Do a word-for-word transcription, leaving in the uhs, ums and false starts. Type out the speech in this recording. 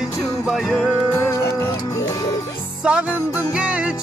Жубайым, сагындым.